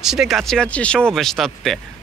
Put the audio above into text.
ちでガチガチ勝負したって。